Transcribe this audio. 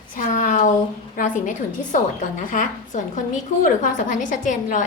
ชาวราศีเมถุนที่โสดก่อนนะคะ ส่วนคนมีคู่หรือความสัมพันธ์ไม่ชัดเจนรอ